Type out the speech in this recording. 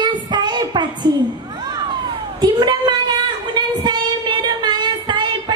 सयपछि, तिम्रो माया 99, मेरो माया 100।